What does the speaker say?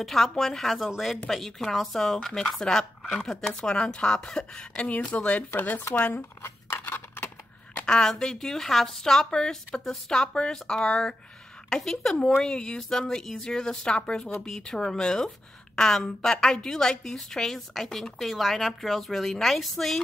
The top one has a lid, but you can also mix it up and put this one on top and use the lid for this one. They do have stoppers, but the stoppers are, I think the more you use them, the easier the stoppers will be to remove. But I do like these trays. I think they line up drills really nicely.